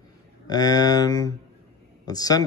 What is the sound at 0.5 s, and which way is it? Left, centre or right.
Speech, centre.